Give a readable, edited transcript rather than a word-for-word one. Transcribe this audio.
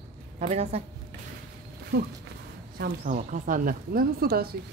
食べなさい。シャムさんは傘なくて、なんそだし。